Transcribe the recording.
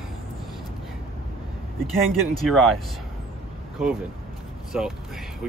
It can get into your eyes. COVID. So we